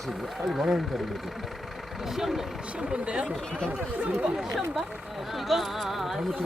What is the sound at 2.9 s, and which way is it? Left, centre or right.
Speech, right.